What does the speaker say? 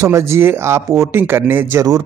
समझिए आप वोटिंग करने जरूर।